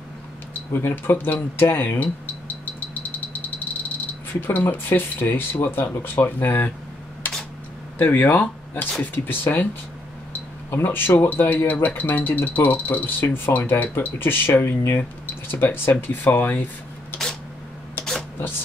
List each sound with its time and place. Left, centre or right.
0.7 s speech: left
4.3 s speech: left
7.2 s a sound: left
8.0 s speech: left
9.0 s speech: left
10.7 s speech: left
17.1 s a sound: left